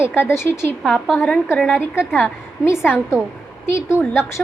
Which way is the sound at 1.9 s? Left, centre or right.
Left.